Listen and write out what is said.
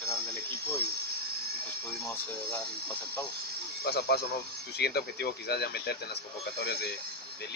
Del equipo y pues pudimos dar el pase a octavos. Paso a paso, ¿no? Tu siguiente objetivo quizás ya meterte en las convocatorias de